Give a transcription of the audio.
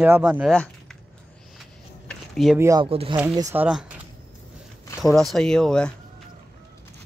बन रहा है, ये भी आपको दिखाएंगे सारा। थोड़ा सा ये हुआ है।